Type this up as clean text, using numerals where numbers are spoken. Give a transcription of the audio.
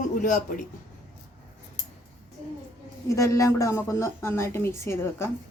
ഉലുവാപ്പൊടി. ഇതെല്ലാം കൂടെ നമുക്കൊന്ന് നന്നായിട്ട് മിക്സ് ചെയ്ത് വെക്കാം.